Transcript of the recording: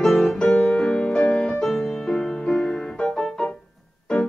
(no speech)